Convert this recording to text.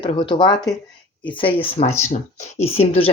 Приготувати, і це є смачно. І всім дуже.